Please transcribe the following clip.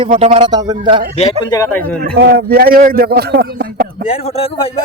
Photo মারা তাছেন। বিয়াই কোন জায়গা আইছেন? বিয়াই হয়ে দেখো। বিয়ার ফটো।